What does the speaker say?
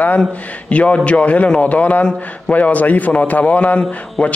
یا جاهل و نادانند و یا ضعیف و ناتوانند و.